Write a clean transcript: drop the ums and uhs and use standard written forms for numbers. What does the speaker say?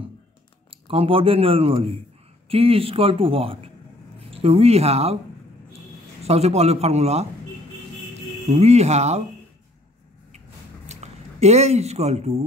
Compounded annually. T is equal to what? So we have, सबसे पहले formula, we have A is equal to